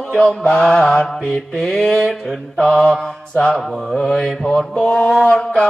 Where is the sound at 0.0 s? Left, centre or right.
Left.